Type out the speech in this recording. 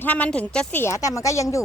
ถ้ามันถึงจะเสียแต่มันก็ยังอยู่